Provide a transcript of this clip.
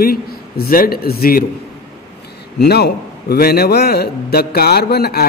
Z0. Now whenever the carbon